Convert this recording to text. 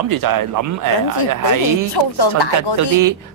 住就係諗諗住喺俾粗壯大個啲。啲。